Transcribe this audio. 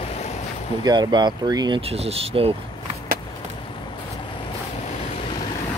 We got about 3 inches of snow.